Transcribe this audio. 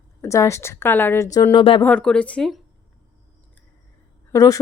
Just কালারের জন্য ব্যবহার করেছি। রসুন।